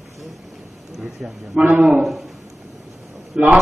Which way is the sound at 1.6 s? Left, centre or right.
Right.